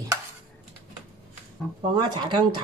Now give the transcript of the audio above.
放一茶羹。